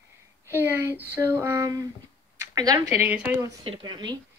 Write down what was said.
Hey guys, so I got him sitting. I saw he wants to sit apparently.